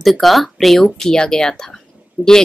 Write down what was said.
का प्रयोग किया गया था। ये।